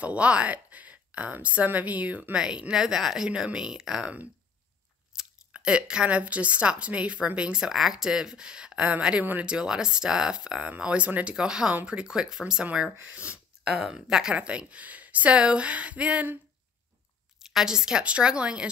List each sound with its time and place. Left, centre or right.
0.0 s speech: centre
5.1 s speech: centre
17.4 s speech: centre